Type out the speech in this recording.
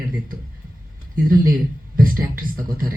ನಡೆದಿತ್ತು. ಇದರಲ್ಲಿ best actress ತಗೋತಾರೆ.